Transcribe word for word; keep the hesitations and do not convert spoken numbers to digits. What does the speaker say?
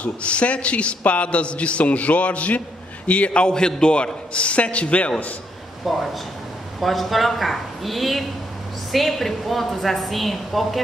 Sete espadas de São Jorge e ao redor sete velas? Pode, pode colocar. E sempre pontos assim, qualquer